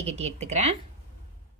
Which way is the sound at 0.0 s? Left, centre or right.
Right.